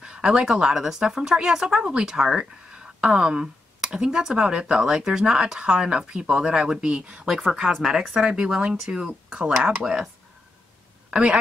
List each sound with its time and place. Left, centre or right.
0.0 s speech: centre
7.2 s speech: centre
11.1 s a woman's voice: centre